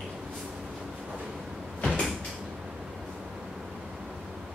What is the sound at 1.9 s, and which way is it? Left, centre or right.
Door, centre.